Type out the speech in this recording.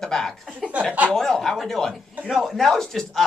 The back. Check the oil. How we doing? You know, now it's just us.